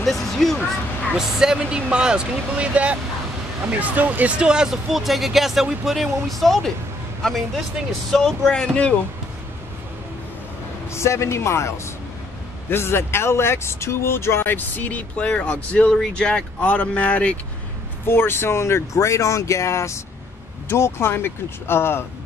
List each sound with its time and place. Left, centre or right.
0.0 s speech: centre
1.1 s speech: centre
10.9 s speech: left; by 17.4 s centre
18.0 s speech: left